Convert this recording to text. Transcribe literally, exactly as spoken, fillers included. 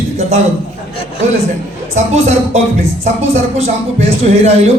తాగొద్దు, వదిలేసేయండి. సబ్బు Surf, okay please. సబ్బు, Surf, shampoo, paste, hair oil.